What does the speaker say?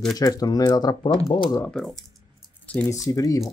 Certo non è la trappola botola, però se inizi primo.